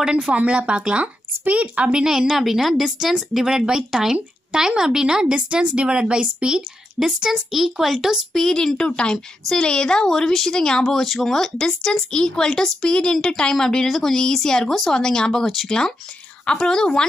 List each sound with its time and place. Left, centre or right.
0.3 s speech: right
1.9 s speech: centre
2.3 s speech: centre
7.3 s speech: centre
8.3 s speech: centre
8.7 s a woman's voice: left
11.0 s speech: centre
15.4 s speech: centre
16.4 s a woman's voice: centre